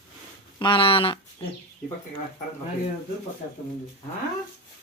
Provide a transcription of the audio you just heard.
మా నాన్న. ఈ పక్క.